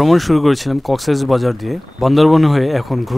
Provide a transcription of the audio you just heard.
ভ্রমণ শুরু করেছিলাম কক্সবাজার দিয়ে, বান্দরবন হয়ে এখন।